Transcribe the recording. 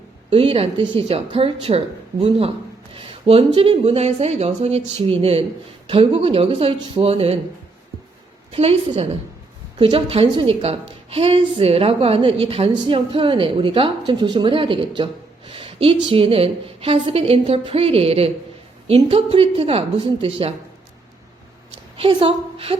의란 뜻이죠. culture, 문화. 원주민 문화에서의 여성의 지위는 결국은 여기서의 주어는 place잖아. 그죠? 단수니까 has라고 하는 이 단수형 표현에 우리가 좀 조심을 해야 되겠죠. 이 지위는 has been interpreted. interpret가 무슨 뜻이야? 해석하다.